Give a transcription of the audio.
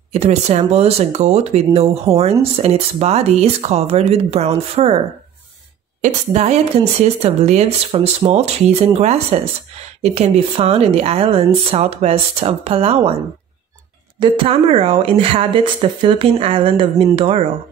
It resembles a goat with no horns and its body is covered with brown fur. Its diet consists of leaves from small trees and grasses. It can be found in the islands southwest of Palawan. The Tamaraw inhabits the Philippine island of Mindoro.